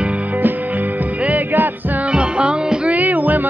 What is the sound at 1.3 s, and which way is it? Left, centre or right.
Music, right.